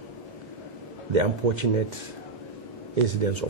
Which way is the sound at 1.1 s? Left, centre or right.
Right.